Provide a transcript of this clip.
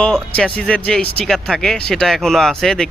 চ্যাসিসের যে স্টিকার থাকে সেটা এখনো আছে।